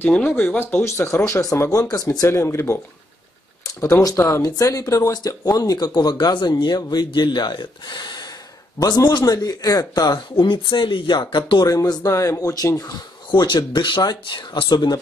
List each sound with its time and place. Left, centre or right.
0.0 s speech: left
0.8 s speech: left
3.6 s speech: left
5.9 s speech: left
8.7 s speech: left
10.4 s speech: left
11.6 s speech: left
13.3 s speech: left